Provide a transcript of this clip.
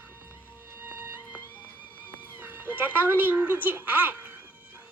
এটা তাহলে ইংরেজির এক।